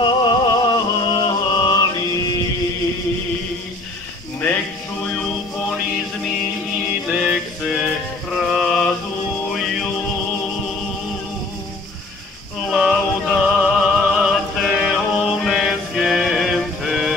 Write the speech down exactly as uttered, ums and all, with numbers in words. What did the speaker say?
Nek čuju ponizni i nek se raduju. Laudate omnes gentes.